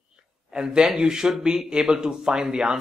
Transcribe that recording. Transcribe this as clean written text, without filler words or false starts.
And then you should be able to find the answer.